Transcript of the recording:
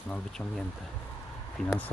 Mam wyciągnięte finansowo.